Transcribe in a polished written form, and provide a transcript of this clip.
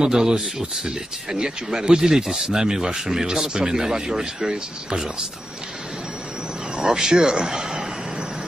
Удалось уцелеть. Поделитесь с нами вашими воспоминаниями. Пожалуйста. Вообще,